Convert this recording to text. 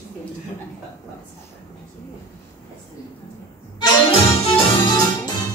Okay, what has happened?